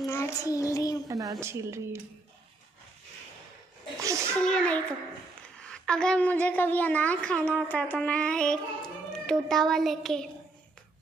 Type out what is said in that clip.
अनार छील रही हूँ। अनार छील रही है। खुद के लिए नहीं तो अगर मुझे कभी अनार खाना होता तो मैं एक टूटा हुआ लेके।